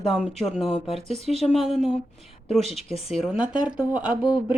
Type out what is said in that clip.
Дам чорного перцю свіжомеленого, трошечки сиру натертого або.